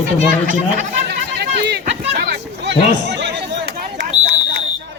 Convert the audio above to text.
मोडायचे ना. बस.